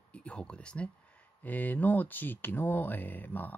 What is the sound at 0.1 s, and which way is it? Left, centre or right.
Speech, centre.